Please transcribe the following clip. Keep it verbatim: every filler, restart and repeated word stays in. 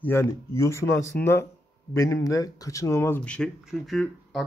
Yani yosun aslında benim de kaçınılmaz bir şey. Çünkü